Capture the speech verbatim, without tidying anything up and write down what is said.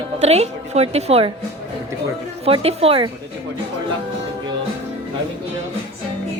three? forty-four. forty-four. forty-four. forty-four lang. Thank you. Kami ko.